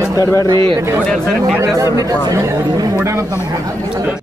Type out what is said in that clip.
ಮಾತಾಡ್ಬೇಡ್ರಿ.